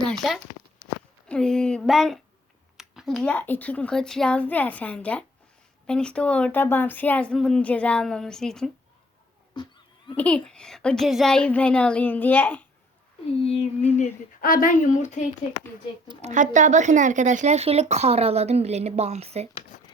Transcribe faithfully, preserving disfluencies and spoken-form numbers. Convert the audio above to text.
Arkadaşlar ee, ben Hülya iki gün kaç yazdı ya sence. Ben işte orada Bamsı yazdım bunun ceza almaması için. O cezayı ben alayım diye. Yemin ederim. Aa, ben yumurtayı tekleyecektim. Onu Hatta bakın arkadaşlar, şöyle karaladım bileni Bamsı.